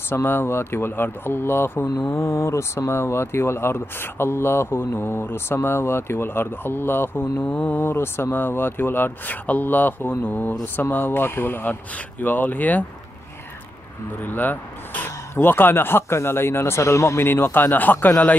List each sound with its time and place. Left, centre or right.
0.1 s speech: left
14.2 s speech: left